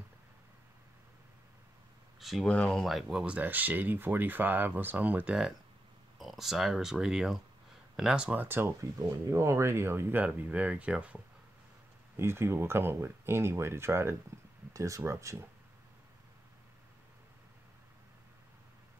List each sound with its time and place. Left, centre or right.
2.1 s a sound: centre
2.4 s speech: centre
2.8 s speech: centre
3.3 s speech: right
6.1 s speech: centre
8.3 s speech: right
9.3 s speech: right
10.2 s speech: right
12.2 s speech: right
14.7 s speech: right